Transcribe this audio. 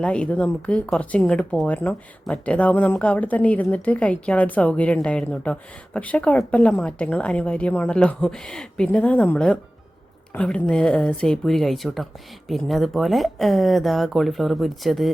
ഇത് നമുക്ക് കുറച്ച് ഇങ്ങോട്ട് പോരണം. മറ്റേതാവുമ്പോൾ നമുക്ക് അവിടെ തന്നെ ഇരുന്നിട്ട് കഴിക്കാനുള്ളൊരു സൗകര്യം ഉണ്ടായിരുന്നു കേട്ടോ. പക്ഷേ കുഴപ്പമില്ല, മാറ്റങ്ങൾ അനിവാര്യമാണല്ലോ. പിന്നെ നമ്മൾ അവിടുന്ന് സേപ്പൂരി കഴിച്ചു കേട്ടോ. പിന്നെ അതുപോലെ ഇതാ കോളിഫ്ലവർ പൊരിച്ചത്.